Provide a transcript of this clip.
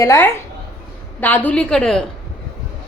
गेलाय दादुलीकडं.